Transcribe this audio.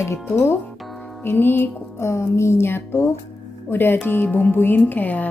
Gitu. Ini mie-nya tuh udah dibumbuin kayak.